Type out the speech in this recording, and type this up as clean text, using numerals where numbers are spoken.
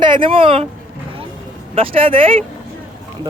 দিমু, 10 টাকা দেই।